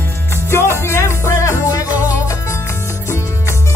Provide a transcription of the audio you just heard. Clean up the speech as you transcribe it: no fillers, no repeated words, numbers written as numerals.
Yo siempre le ruego.